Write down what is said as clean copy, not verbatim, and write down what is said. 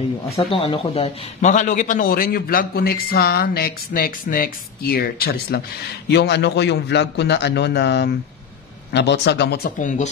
Asa tong ano ko dahil. Mga kalugi, panoorin yung vlog ko next ha. Next, next, next year. Charis lang. Yung ano ko, yung vlog ko na ano na about sa gamot sa punggos.